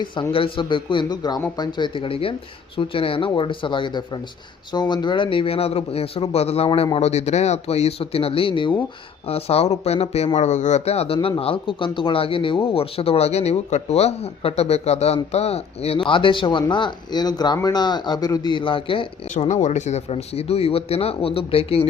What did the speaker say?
ಸಂಗ್ರಹಿಸಬೇಕು ಎಂದು ಗ್ರಾಮ ಪಂಚಾಯಿತಿಗಳಿಗೆ ಸೂಚನೆಯನ್ನು ಹೊರಡಿಸಲಾಗಿದೆ ಫ್ರೆಂಡ್ಸ್. ಸೊ ಒಂದು ವೇಳೆ ನೀವೇನಾದರೂ ಹೆಸರು ಬದಲಾವಣೆ ಮಾಡೋದಿದ್ದರೆ ಅಥವಾ ಈ ಸ್ವತ್ತಿನಲ್ಲಿ ನೀವು 1000 ರೂಪಾಯಿನ ಪೇ ಮಾಡಬೇಕಾಗತ್ತೆ. ಅದನ್ನು ನಾಲ್ಕು ಕಂತುಗಳಾಗಿ ನೀವು ವರ್ಷದ ಒಳಗೆ ನೀವು ಕಟ್ಟಬೇಕಾದಂಥ ಏನು ಆದೇಶವನ್ನು ಏನು ಗ್ರಾಮೀಣ ಅಭಿವೃದ್ಧಿ ಇಲಾಖೆ ಆದೇಶವನ್ನು ಹೊರಡಿಸಿದೆ ಫ್ರೆಂಡ್ಸ್. ಇದು ಇವತ್ತಿನ ಒಂದು ಬ್ರೇಕಿಂಗ್.